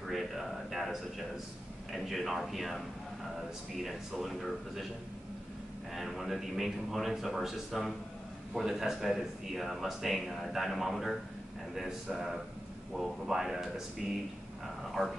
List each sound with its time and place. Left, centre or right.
0.0 s a sound: centre
1.9 s speech: centre
5.9 s speech: centre